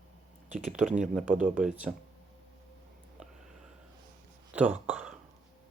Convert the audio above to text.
Тільки турнір не подобається. Так.